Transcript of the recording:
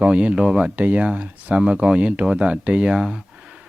ကောင်းရင်လောဘတရား၊ စာမကောင်းရင်ဒေါသတရား။